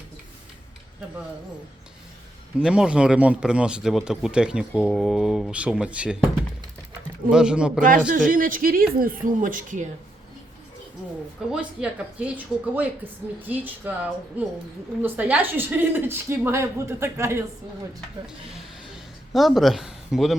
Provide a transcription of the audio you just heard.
Треба, ну. Не можна в ремонт приносити от таку техніку в сумочці. Бажано Ну, у кожної принести. Жіночки різні сумочки. Ну, у когось як аптечка, у кого як косметичка. Ну, у настоящей жіночки має бути така сумочка. Добре, будемо.